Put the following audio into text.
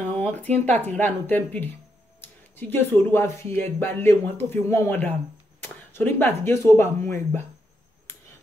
Àwọn tí ń tà tí ń rà nù tẹ́ḿpìlì tí Jésù Olúwa fi ẹgba lé wọn tó fi wọ́n wọn dànù. So nígbà tí Jésù ó bá mú ẹgba.